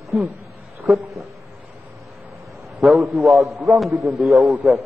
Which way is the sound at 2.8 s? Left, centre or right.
Centre.